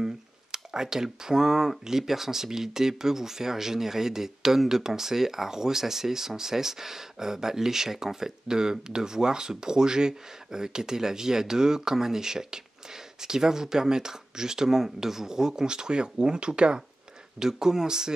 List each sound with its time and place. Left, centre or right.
0.0 s speech: centre